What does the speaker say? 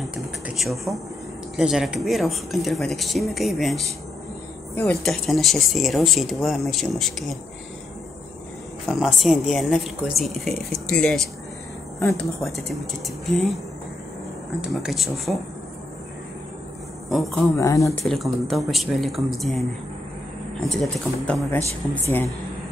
أنتم كتشوفوا الثلاجة راه كبيرة، واخا كنديروا في هذاك الشيء ما كيبانش. ايوا لتحت هنا شي sirop شي دواء ماشي مشكل. pharmacien ديالنا في ال cuisine في الثلاجة. هانتوما خواتاتي المتتبعين، هانتوما كتشوفوا، وبقاو معنا نطفي لكم الضوء باش تبان لكم مزيانه. انت درت لكم الضوء ما بانش لكم مزيان.